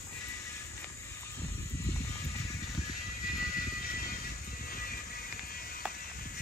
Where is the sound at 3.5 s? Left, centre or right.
Left.